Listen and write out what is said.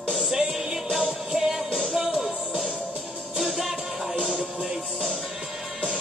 Say you don't care who goes to that kind of place.